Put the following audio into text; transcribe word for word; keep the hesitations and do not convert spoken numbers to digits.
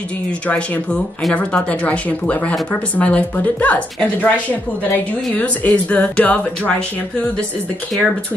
Do use dry shampoo. I never thought that dry shampoo ever had a purpose in my life, but it does. And the dry shampoo that I do use is the Dove dry shampoo. This is the Care Between